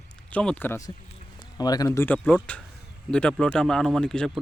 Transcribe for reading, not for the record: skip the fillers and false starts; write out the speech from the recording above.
চমৎকার আছে। আমার এখানে দুইটা প্লটে আমরা আনুমানিক হিসাব।